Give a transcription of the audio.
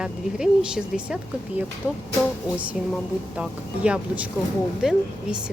Гривні 60 копійок, тобто ось він, мабуть, так. Яблучко Голден.